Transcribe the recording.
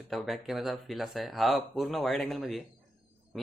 तर back कॅमेराचा feel असा आहे, हा पूर्ण वाईड अँगलमध्ये आहे. मी.